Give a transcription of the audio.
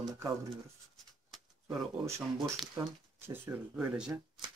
Kaldırıyoruz. Sonra oluşan boşluktan kesiyoruz. Böylece.